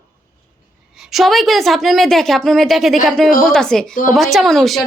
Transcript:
সবাই কইতাছে আপনার মেয়ে দেখে, আপনার মেয়ে দেখে দেখে আপনার মেয়ে বলতাছে, ও বাচ্চা মানুষ।